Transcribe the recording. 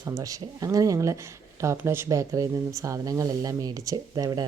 സന്തോഷമായി. അങ്ങനെ ഞങ്ങൾ ടോപ്പ് നോച്ച് ബേക്കറിയിൽ നിന്നും സാധനങ്ങളെല്ലാം മേടിച്ച് ഇതവിടെ.